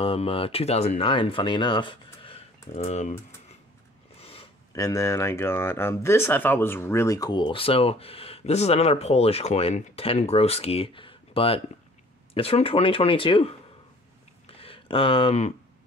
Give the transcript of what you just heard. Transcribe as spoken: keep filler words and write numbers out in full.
Uh, two thousand nine, funny enough. Um, and then I got, um, this I thought was really cool. So this is another Polish coin, ten Groszki, but it's from twenty twenty-two. Um,